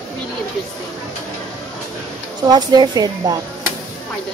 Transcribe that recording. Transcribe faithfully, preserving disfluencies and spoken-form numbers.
Really interesting. So what's their feedback? Pardon?